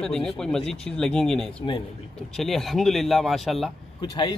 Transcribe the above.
देंगे, कोई मज़ीद चीज़ लगेंगी नहीं इसमें। नहीं नहीं, बिल्कुल। तो चलिए अल्हम्दुलिल्लाह माशाअल्लाह। कुछ है ही।